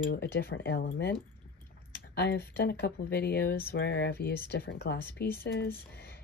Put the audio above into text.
A different element. I've done a couple videos where I've used different glass pieces.